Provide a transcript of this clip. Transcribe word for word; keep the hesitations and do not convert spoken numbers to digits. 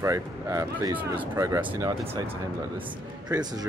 Very uh, pleased with his progress. You know, I did say to him, look, this, treat this as your